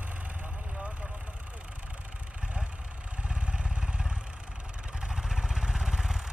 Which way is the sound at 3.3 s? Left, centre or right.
Right.